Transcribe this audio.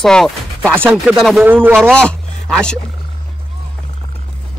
فعشان كده أنا بقول وراه عشان.